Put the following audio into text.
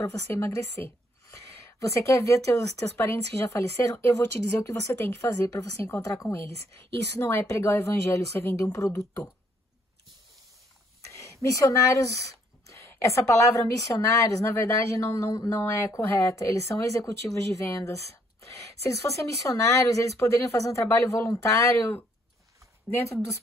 Para você emagrecer. Você quer ver teus parentes que já faleceram? Eu vou te dizer o que você tem que fazer para você encontrar com eles. Isso não é pregar o evangelho, isso é vender um produto. Missionários, essa palavra missionários, na verdade, não é correta. Eles são executivos de vendas. Se eles fossem missionários, eles poderiam fazer um trabalho voluntário dentro dos